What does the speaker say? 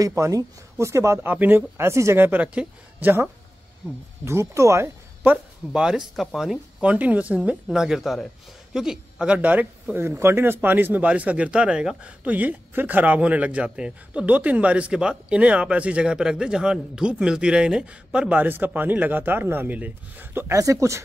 पानी। उसके बाद आप इन्हें ऐसी जगह पर रखें जहां धूप तो आए पर बारिश का पानी कॉन्टिन्यूस इनमें ना गिरता रहे, क्योंकि अगर डायरेक्ट कॉन्टिन्यूस पानी इसमें बारिश का गिरता रहेगा तो ये फिर ख़राब होने लग जाते हैं। तो 2-3 बारिश के बाद इन्हें आप ऐसी जगह पर रख दें जहां धूप मिलती रहे इन्हें, पर बारिश का पानी लगातार ना मिले। तो ऐसे कुछ।